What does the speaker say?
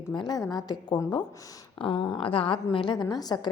ಮೇಲೆ ಅದನ್ನು ತೆಕ್ಕೊಂಡು ಅದಾದಮೇಲೆ ಅದನ್ನು ಸಕ್ಕರೆ.